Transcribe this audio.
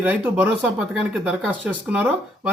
రైతు భరోసా పథకానికి దరఖాస్తు చేసుకున్నారో.